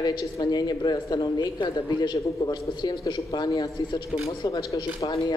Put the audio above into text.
Najveće smanjenje broja stanovnika da bilježe Vukovarsko-srijemska županija, Sisačko-moslavačka županija.